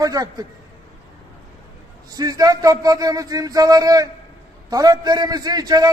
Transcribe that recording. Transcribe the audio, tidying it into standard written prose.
Yapacaktık. Sizden topladığımız imzaları, taleplerimizi içeren